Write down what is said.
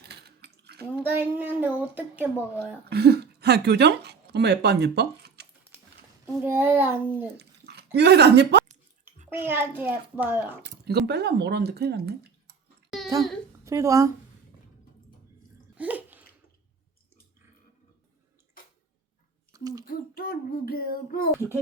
뭔가 있는데 어떻게 먹어요? 아, 교정? 엄마 예뻐 안 예뻐? 이게 안 이거 안 예뻐? 해야지 예뻐요. 이건 뺄려면 멀었는데 큰일 났네. 자, 소희도 와. 또 주세요. 이렇게.